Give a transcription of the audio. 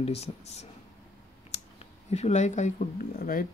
Conditions. If you like, I could write.